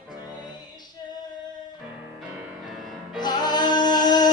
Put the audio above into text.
I